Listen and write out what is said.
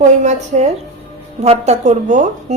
কই মাছের ভর্তা করব।